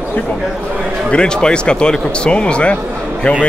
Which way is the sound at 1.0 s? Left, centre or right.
Centre.